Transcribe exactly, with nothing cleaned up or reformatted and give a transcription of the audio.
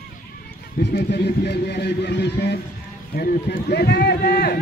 इसमें चलिए प्लेयर द्वारा एक लंबे शॉट और वो शॉट।